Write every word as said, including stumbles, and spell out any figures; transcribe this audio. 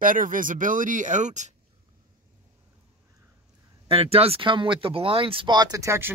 Better visibility out. And it does come with the blind spot detection.